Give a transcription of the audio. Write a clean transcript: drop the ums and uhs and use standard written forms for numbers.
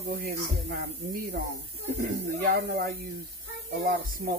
Go ahead and get my meat on. Y'all know I use a lot of smoked.